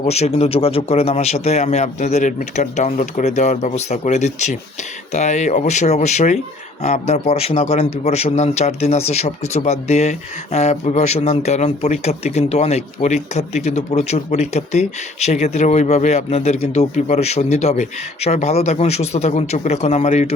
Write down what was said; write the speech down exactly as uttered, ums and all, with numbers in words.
অবশ্যই কিন্তু যোগাযোগ করেন আমার সাথে, আমি আপনাদের admit card download করে দেওয়ার ব্যবস্থা করে দিচ্ছি। তাই অবশ্যই অবশ্যই আপনার পড়াশোনা করেন, প্রিপারেশন নেন। চার দিন আছে, সব কিছু বাদ দিয়ে প্রিপারেশন নেন, কারণ পরীক্ষার্থী কিন্তু অনেক, পরীক্ষার্থী কিন্তু প্রচুর পরীক্ষার্থী, সেক্ষেত্রে ওইভাবে আপনাদের কিন্তু প্রিপারেশন নিতে হবে। সবাই ভালো থাকুন, সুস্থ থাকুন, চোখ রাখুন আমার ইউটিউব।